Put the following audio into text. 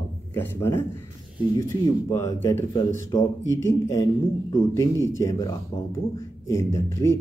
کیٛاہ چھِ بَنان؟ تہٕ یُتھُے یہِ caterpillar stop eating and move to tiny chamber of bamboo in the tree.